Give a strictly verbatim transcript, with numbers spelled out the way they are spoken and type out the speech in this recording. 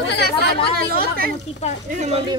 Como tipo.